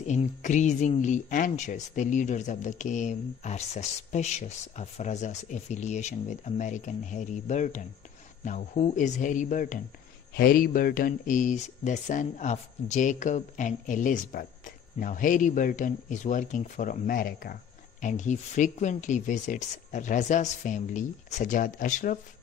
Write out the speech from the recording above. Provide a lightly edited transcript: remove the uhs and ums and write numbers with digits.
Increasingly anxious, the leaders of the camp are suspicious of Raza's affiliation with American Harry Burton. Now, who is Harry Burton? Harry Burton is the son of Jacob and Elizabeth. Now, Harry Burton is working for America and he frequently visits Raza's family, Sajjad Ashraf.